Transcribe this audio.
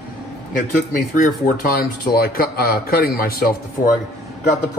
It took me 3 or 4 times till I cutting myself before I got the